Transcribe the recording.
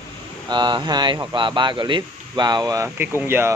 2 hoặc là 3 clip vào cái khung giờ.